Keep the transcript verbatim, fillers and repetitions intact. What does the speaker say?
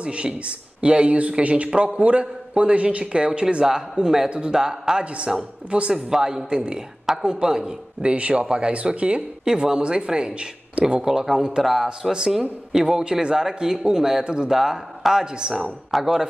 x. E é isso que a gente procura quando a gente quer utilizar o método da adição. Você vai entender. Acompanhe. Deixa eu apagar isso aqui e vamos em frente. Eu vou colocar um traço assim e vou utilizar aqui o método da adição. Agora,